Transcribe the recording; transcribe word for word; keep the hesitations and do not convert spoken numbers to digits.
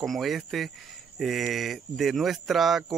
Como este eh, de nuestra